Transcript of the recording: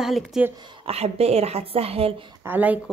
سهل كتير أحبائي، رح تسهل عليكم.